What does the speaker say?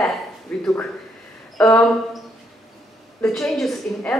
We took. The changes in